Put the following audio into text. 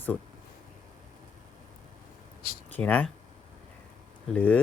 สุด โอเคนะ หรือ